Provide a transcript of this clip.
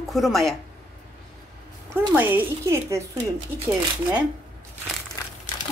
Kuru maya. Kuru mayayı 2 litre suyun içerisine.